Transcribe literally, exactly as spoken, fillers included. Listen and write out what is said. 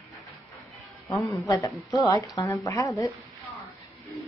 I don't know what that would feel like if I never had it.